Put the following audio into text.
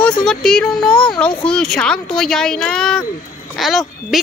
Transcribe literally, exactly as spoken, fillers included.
สวัสดีน้องๆ เราคือช้างตัวใหญ่นะ Hello big.